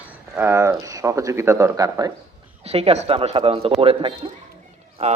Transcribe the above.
সহযোগিতা দরকার হয়, সেই কাজটা আমরা সাধারণত করে থাকি।